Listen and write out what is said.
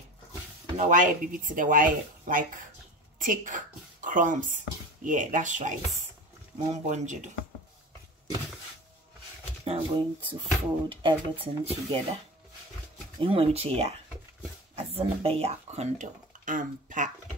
Na wayɛ biribi te dɛ wayɛ like thick crumbs. Yeah, that's right. Mombɔ ngye do. I'm going to fold everything together. Ehu ma mekyɛ yi a, adze no bɛyɛ akɔndɔ ampa.